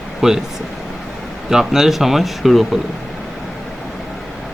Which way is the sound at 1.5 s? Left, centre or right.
Centre.